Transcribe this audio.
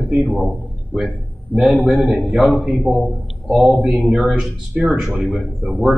Cathedral with men, women, and young people all being nourished spiritually with the Word.